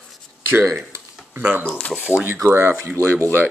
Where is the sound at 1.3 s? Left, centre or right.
Right.